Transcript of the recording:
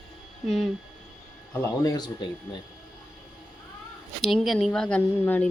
ಅಲ್ಲ, ಅವನೇ ಏರ್ಸ್ಬೇಕಾಗಿತ್ತು ಮ್ಯಾಕ್. ಹೆಂಗೆ ಇವಾಗ ಅನ್ ಮಾಡಿ.